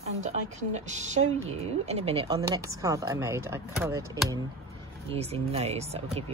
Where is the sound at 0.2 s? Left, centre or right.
Right.